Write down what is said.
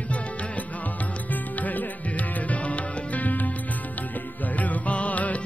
वदना खलनयनानन.